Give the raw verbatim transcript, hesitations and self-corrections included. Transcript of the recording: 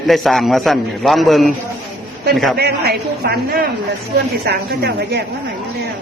ได้สร้างมาสั้นลองเบิง เพิ่น นะครับ ก็แบ่งให้ผู้ฝันนำและส่วนที่สร้างเขาเจ้าก็แยกมาให้อยู่แล้ว